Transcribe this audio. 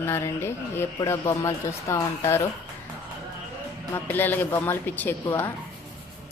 ఉన్నారండి. ఎప్పుడో బొమ్మలు చూస్తూ ఉంటారు. మా పిల్లలకి బొమ్మలు పిచ్చి ఎక్కువ.